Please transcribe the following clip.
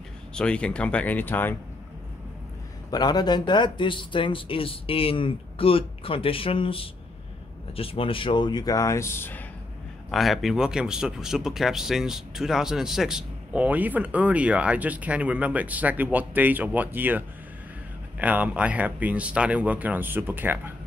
So he can come back anytime. But other than that, this thing is in good conditions. I just want to show you guys. I have been working with SuperCab since 2006 or even earlier. I just can't remember exactly what date or what year I have been starting working on SuperCab.